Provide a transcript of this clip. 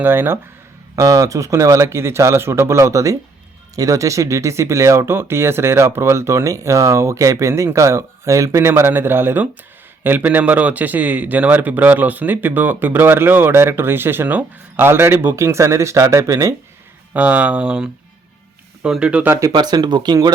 అయినా చూసుకునే వాళ్ళకి ఇది చాలా సూటబుల్ అవుతుంది. ఇది వచ్చేసి DTCP layout, TS RERA అప్రూవల్తో okay అయిపోయింది. ఇంకా ఎల్పి నెంబర్ అనేది రాలేదు. ఎల్పి నెంబర్ వచ్చేసి జనవరి ఫిబ్రవరిలో వస్తుంది. ఫిబ్రవరిలో direct registration. Already bookings అనేది స్టార్ట్ అయిపోయినాయి. 20 to 30% booking కూడా.